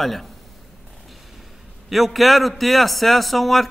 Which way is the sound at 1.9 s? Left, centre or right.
Centre.